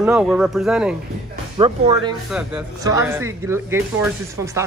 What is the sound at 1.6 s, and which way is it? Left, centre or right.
Speech, centre.